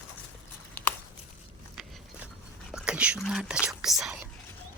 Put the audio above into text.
Bakın şunlar da çok güzel.